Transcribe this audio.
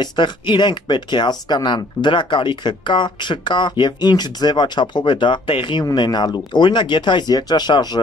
Այստեղ իրենք պետք է հասկանան դրա կարիքը կա, չկա եւ ինչ ձևաչափով է դա տեղի ունենալու։ Օրինակ, եթե այս երկրաշարժը